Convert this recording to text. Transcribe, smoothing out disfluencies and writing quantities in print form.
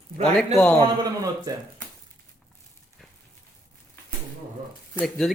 অনেক কম। বলে মনে হচ্ছে। দেখ, যদি।